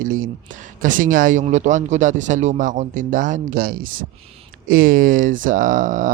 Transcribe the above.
Lane. Kasi nga yung lutuan ko dati sa luma kong tindahan, guys, is